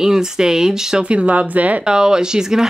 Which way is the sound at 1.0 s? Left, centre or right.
Right.